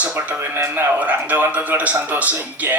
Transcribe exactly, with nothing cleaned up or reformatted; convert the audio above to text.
சந்தோஷப்பட்டது என்னென்னா, அவர் அங்கே வந்ததோட சந்தோஷம் இங்கே.